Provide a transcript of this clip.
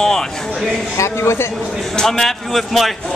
On. Happy with it? I'm happy with my